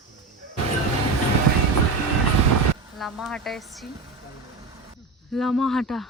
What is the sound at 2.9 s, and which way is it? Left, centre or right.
Speech, centre.